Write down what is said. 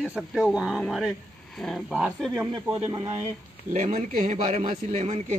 दे सकते हो। वहाँ हमारे बाहर से भी हमने पौधे मंगाए हैं, लेमन के हैं, बारहमासी लेमन के।